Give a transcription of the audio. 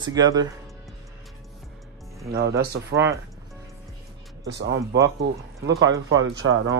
Together. You know, that's the front. It's unbuckled. Look like it's probably tried on.